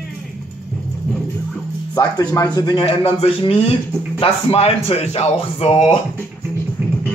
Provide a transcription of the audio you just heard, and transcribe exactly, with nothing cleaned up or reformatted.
Sagte ich, manche Dinge ändern sich nie? Das meinte ich auch so.